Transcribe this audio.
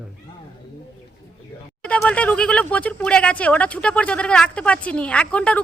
বলতে রুগীগুলো প্রচুর পুড়ে গেছে, ওরা ছুটে পড়ছে, ওদেরকে রাখতে পারছি না। 1 ঘন্টা।